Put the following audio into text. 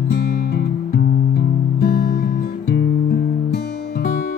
(no speech)